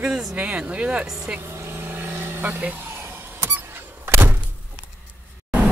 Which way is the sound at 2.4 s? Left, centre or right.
Right.